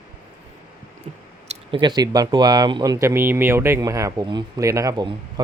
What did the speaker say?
ลิขสิทธิ์บางตัวมันจะมีเมลเด้งมาหาผมเลยนะครับผม